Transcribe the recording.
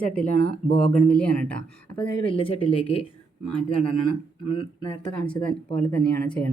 ചട്ടിയിലാണ് ബോഗൺവില്ലയാണ് കേട്ടോ. അപ്പോൾ അതൊരു വലിയ ചട്ടിയിലേക്ക് മാറ്റി നടാനാണ് നമ്മൾ നേരത്തെ കാണിച്ചത് പോലെ തന്നെയാണ് ചെയ്യണത്.